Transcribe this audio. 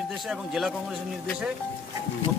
নির্দেশে এবং জেলা কংগ্রেসের নির্দেশে।